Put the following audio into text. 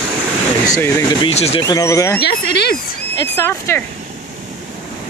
So you think the beach is different over there? Yes, it is. It's softer.